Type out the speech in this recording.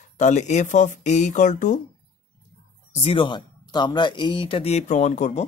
তাহলে f of a equal to 0 হয়। তো আমরা এইটা দিয়েই প্রমাণ করব।